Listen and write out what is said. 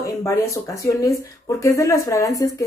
En varias ocasiones porque es de las fragancias que